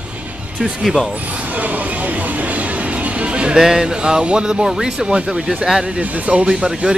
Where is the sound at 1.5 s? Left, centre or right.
Right.